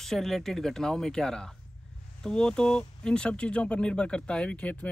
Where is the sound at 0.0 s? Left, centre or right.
Centre.